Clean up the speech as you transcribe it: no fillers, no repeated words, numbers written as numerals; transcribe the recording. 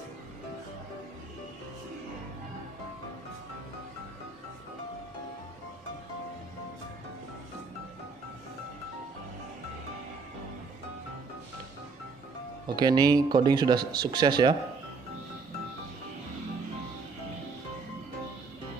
Oke, ini coding sudah sukses ya.